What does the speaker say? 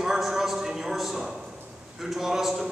Our trust in your Son, who taught us to